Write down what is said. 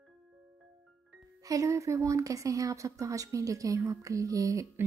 Hello everyone, कैसे हैं आप सब। तो आज मैं लेके आई हूँ आपके लिए।